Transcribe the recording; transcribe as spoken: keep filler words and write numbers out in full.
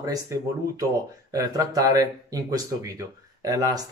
Avreste voluto eh, trattare in questo video. Eh, la